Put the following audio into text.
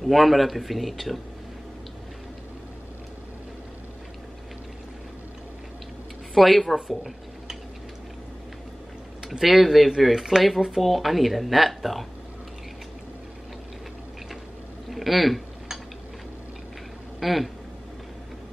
Warm it up if you need to. Flavorful. Very, very, very flavorful. I need a nut though.